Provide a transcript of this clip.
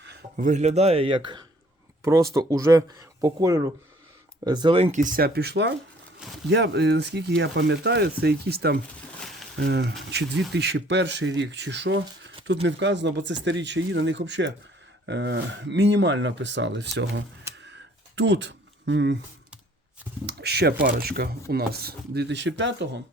Виглядає як просто уже по кольору зеленькість вся пішла. Наскільки я пам'ятаю, це якийсь там чи 2001 рік, чи що. Тут не вказано, бо це старі чаї, на них взагалі мінімально писали всього. Тут ще парочка у нас 2005-го.